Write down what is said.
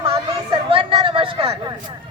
मामी सर्वांना नमस्कार.